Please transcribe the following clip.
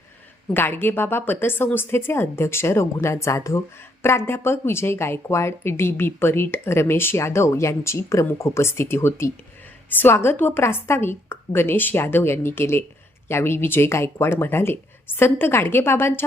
गाडगेबाबा पतसंस्थेचे अध्यक्ष रघुनाथ जाधव, प्राध्यापक विजय Gaikwad, DB Parit, Ramesh Yadav यांची प्रमुख उपस्थिती होती. स्वागत व प्रास्ताविक गणेश यादव यांनी केले. यावेळी विजय गायकवाड म्हणाले, संत गाडगेबाबांच्या.